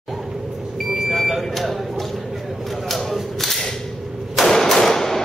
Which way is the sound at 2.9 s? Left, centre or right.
Centre.